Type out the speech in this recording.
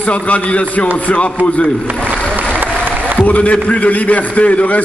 Décentralisation sera posée pour donner plus de liberté et de